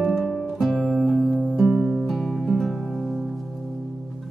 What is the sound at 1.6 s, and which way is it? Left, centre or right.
Music, centre.